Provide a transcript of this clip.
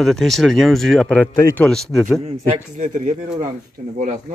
Tekshirilgan UZI apparatda ikki olishdi dedi. 8 litrga beraveramiz sutini bolasini.